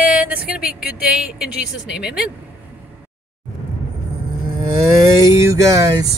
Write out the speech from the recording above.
And it's going to be a good day in Jesus' name. Amen. Hey, you guys.